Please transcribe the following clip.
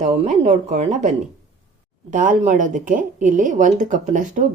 ಒಮ್ಮೆ ನೋಡ್ಕೊಳ್ಳೋಣ ಬನ್ನಿ. ದಾಲ್ ಮಾಡೋದಕ್ಕೆ ಇಲ್ಲಿ 1 ಕಪ್ನಷ್ಟು.